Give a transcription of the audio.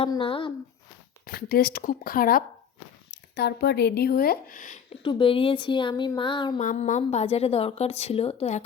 না, টেস্ট খুব খারাপ। তারপর রেডি হয়ে একটু বেরিয়েছি আমি, মা আর মাম্মাম, বাজারে দরকার ছিল তো।